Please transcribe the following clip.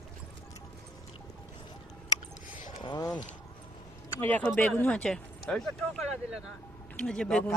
ওই দেখো বেগুন হয়েছে, ওই যে বেগুন।